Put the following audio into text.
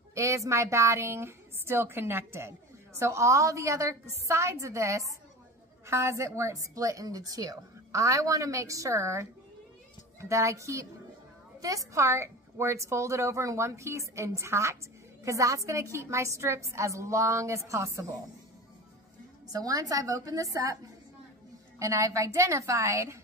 Is my batting still connected? So all the other sides of this has it where it's split into two. I want to make sure that I keep this part where it's folded over in one piece intact, because that's going to keep my strips as long as possible. So once I've opened this up and I've identified